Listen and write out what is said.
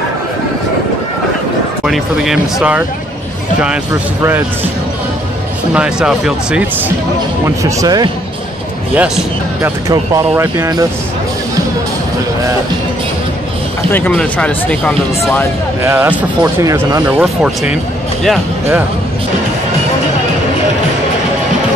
Waiting for the game to start. Giants versus Reds. Some nice outfield seats, wouldn't you say? Yes. Got the Coke bottle right behind us. Look at that. I think I'm going to try to sneak onto the slide. Yeah, that's for 14 years and under. We're 14. Yeah. Yeah.